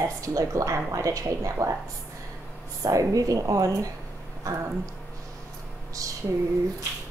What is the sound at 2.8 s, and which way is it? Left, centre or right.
A woman's voice, right.